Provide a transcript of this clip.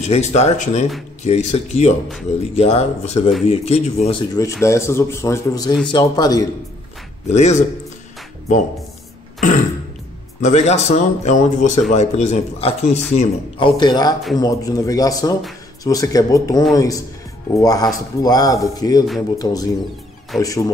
Restart, né? Que é isso aqui, ó. Você vai ligar, você vai vir aqui Advanced, vai te dar essas opções para você reiniciar o aparelho. Beleza? Bom, navegação é onde você vai, por exemplo, aqui em cima, alterar o modo de navegação. Se você quer botões, ou arrasta para o lado, aquele, né, botãozinho ao estilo.